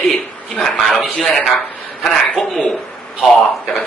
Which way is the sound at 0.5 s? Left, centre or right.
Centre.